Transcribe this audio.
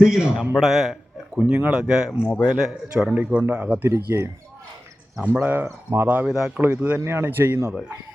നമ്മുടെ കുഞ്ഞുങ്ങളൊക്കെ മൊബൈൽ ചുരണ്ടിക്കൊണ്ട് അകത്തിരിക്കുകയും നമ്മുടെ മാതാപിതാക്കളും ഇത് തന്നെയാണ് ചെയ്യുന്നത്.